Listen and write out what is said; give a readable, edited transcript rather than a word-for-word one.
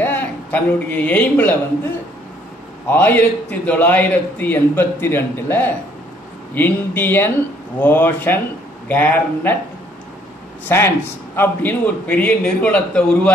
தன்னுடைய எய்மில் வந்து 1982 Indian ocean garnet sands அப்படின்னு ஒரு பெரிய நிறுவனத்தை.